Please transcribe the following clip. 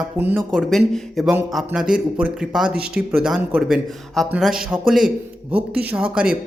পূর্ণ করবেন এবং আপনাদের উপর কৃপা দৃষ্টি প্রদান করবেন। আপনারা সকলে ভক্তি সহকারে।